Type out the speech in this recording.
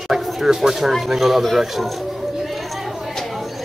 Like 3 or 4 turns and then go the other direction.